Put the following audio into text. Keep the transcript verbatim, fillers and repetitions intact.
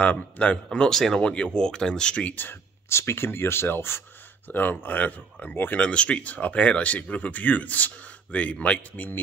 Um, now, I'm not saying I want you to walk down the street speaking to yourself. Um, I, I'm walking down the street. Up ahead, I see a group of youths. They might mean me.